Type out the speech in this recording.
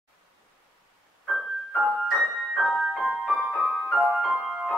(no speech)